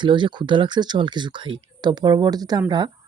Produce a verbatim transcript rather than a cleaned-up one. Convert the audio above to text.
যে ক্ষুধা লাগছে, চল কিছু খাই। তো পরবর্তীতে আমরা।